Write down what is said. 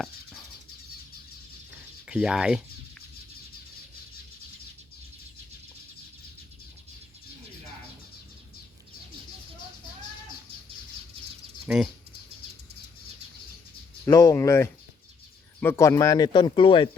ขยาย นี่ โล่งเลย เมื่อก่อนมาในต้นกล้วย